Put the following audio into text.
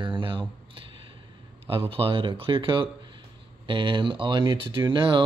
Now I've applied a clear coat, and all I need to do now